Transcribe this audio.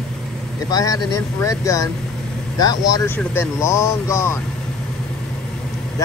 If I had an infrared gun, that water should have been long gone.